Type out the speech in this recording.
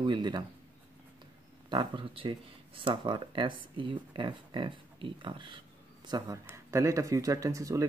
Will দিলাম। তারপর হচ্ছে suffer, SUFFER, suffer. তাহলে এটা ফিউচার টেন্সে চলে।